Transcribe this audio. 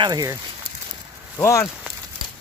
Out of here. Go on.